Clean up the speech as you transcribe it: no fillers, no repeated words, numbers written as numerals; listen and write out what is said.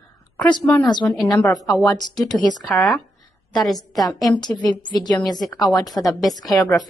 Chris Brown has won a number of awards due to his career, that is the MTV Video Music Award for the Best Choreography.